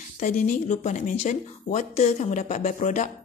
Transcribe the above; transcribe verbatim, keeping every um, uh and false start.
Tadi ni lupa nak mention, water kamu dapat byproduct.